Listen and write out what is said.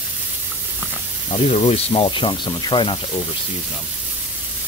Now these are really small chunks, so I'm going to try not to over-season them.